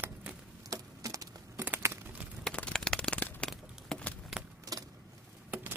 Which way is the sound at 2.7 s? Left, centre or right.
Centre.